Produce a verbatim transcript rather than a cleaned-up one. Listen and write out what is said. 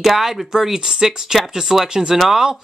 Guide with thirty-six chapter selections in all.